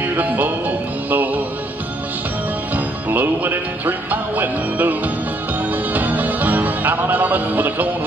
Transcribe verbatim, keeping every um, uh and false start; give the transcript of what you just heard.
Beautiful noise blowing in through my window. Out on out on with a corner.